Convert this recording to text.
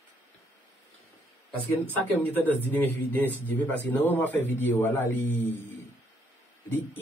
Paske sa ke m gen tandans di demen si Dye vle, paske nan moman m ap fè videyo a la, li.